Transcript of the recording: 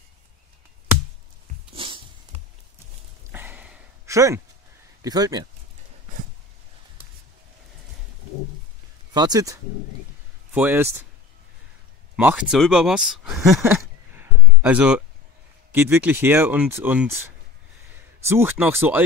Schön, gefällt mir. Fazit, vorerst, macht selber was. Also geht wirklich her und sucht nach so